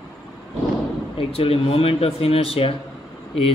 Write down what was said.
Actually, moment of inertia is